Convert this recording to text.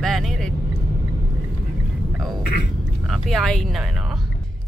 බෑනේ රෙඩ්. ඔව්. අපි ආයෙ ඉන්න වෙනවා.